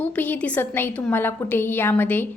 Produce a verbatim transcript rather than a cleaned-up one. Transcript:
तूपही दिसत नाही तुम्हाला कुठेही यामध्ये.